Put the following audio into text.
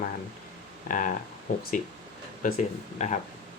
มาณ 60%นะครับ